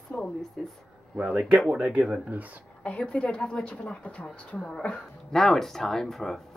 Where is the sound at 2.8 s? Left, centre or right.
Left.